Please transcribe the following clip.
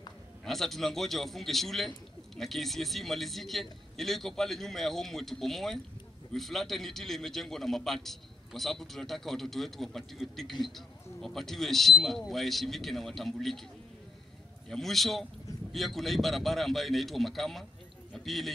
Na sasa tunangoja wafunge shule na KCSE imalizike, ile iko pale nyuma ya home tubomoe, we flatten it, ile imejengwa na mabati, kwa sababu tunataka watoto wetu wapatiwe dignity, wapatiwe heshima, waheshimike na watambulike. Ya mwisho pia kuna hii barabara ambayo inaitwa Makama na pia ile.